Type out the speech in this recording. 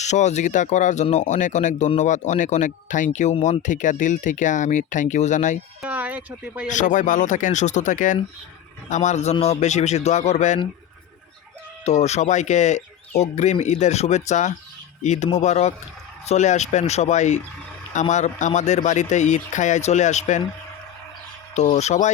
সহযোগিতা করার জন্য অনেক অনেক ধন্যবাদ, অনেক অনেক thank you. মন থেকে, দিল থেকে আমি thank you জানাই। একসাথে পাইয়া। সবাই ভালো থাকেন, সুস্থ থাকেন, আমার জন্য বেশি বেশি দোয়া করবেন। তো সবাইকে অগ্রিম ঈদের শুভেচ্ছা, ঈদ মুবারক। চলে আসবেন সবাই আমাদের বাড়িতে ঈদ খাইয়াই চলে আসবেন। তো সবাই।